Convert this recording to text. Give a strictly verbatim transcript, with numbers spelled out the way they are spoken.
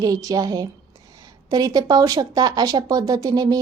घ्यायची आहे. तर इथे पाहू शकता, अशा पद्धतीने मी.